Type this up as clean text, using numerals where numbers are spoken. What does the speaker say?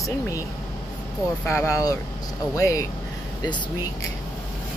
Send me 4 or 5 hours away this week.